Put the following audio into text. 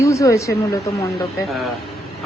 Use হয়েছে মূলত মণ্ডপে?